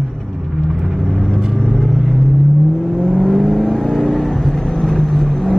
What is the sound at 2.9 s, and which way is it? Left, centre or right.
Vehicle, left.